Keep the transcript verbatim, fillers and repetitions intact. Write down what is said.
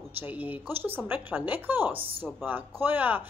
I ko što sam rekla, neka osoba koja